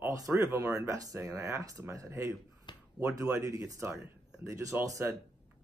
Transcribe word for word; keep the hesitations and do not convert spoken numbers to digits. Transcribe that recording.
All three of them are investing. And I asked them, I said, hey, what do I do to get started? And they just all said,